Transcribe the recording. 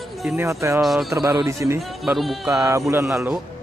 Ini hotel terbaru di sini, baru buka bulan lalu.